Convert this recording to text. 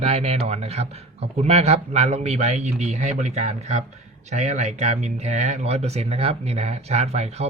ได้แน่นอนนะครับ ขอบคุณมากครับ ร้านล็อกรีไบค์ยินดีให้บริการครับ ใช้อะไหล่กามินแท้100%นะครับนี่นะฮะชาร์จไฟเข้า